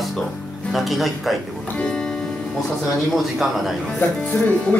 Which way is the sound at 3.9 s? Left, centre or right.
Left.